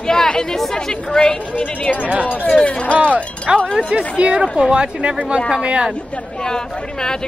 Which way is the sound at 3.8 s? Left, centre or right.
Right.